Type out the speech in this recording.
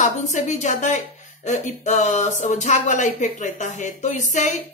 साबुन से भी ज्यादा झाग वाला इफेक्ट रहता है। तो इससे।